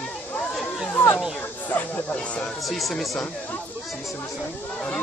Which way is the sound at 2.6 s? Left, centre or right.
Centre.